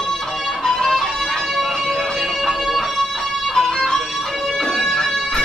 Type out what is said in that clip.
Find out, he don't know what time, but he's gonna go find out.